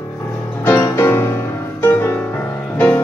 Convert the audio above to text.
(no speech)